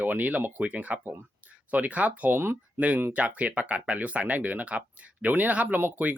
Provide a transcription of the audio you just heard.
ดี๋ยววันนี้เรามาคุยกันครับผม สวัสดีครับผมหนึ่งจากเพจประกาศแปดริ้วสั่งแดงเดือนนะครับ เดี๋ยววันนี้นะครับเรามาคุย